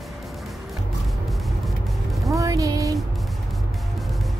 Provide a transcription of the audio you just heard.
Good morning.